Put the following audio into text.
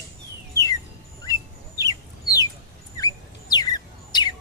(no speech)